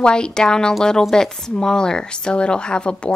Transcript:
White down a little bit smaller so it'll have a border.